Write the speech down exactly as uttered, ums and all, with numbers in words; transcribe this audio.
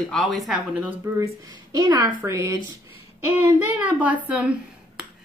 We always have one of those breweries in our fridge. And then I bought some.